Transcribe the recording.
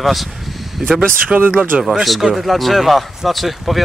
I to bez szkody dla drzewa. Bez szkody dla drzewa, znaczy